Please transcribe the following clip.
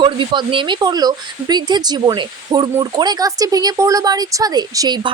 ঘোর বিপদ নেমে পড়ল বৃদ্ধের জীবনে। হুড়মুড় করে গাছটি ভেঙে পড়ল বাড়ির ছাদে। সেই।